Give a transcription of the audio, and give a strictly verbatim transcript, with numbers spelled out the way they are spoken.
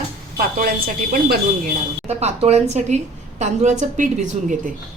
पातोळ्यांसाठी पण बनवून घेणार आहोत. आता पातोळ्यांसाठी तांदूळाचं पीठ भिजवून घेते.